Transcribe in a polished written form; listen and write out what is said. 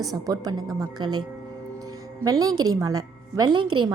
Support பண்ணுங்கள் மக்களே. வெள்ளையங்கிரி மலை. வெள்ளையங்கிரி.